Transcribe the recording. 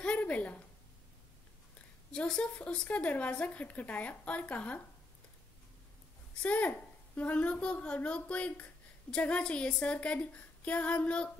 घर मिला। जोसेफ उसका दरवाज़ा खटखटाया और कहा, सर, हम लोग को एक जगह चाहिए सर, क्या हम लोग।